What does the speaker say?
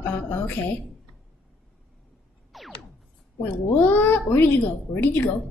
Okay. Wait, what? Where did you go? Where did you go?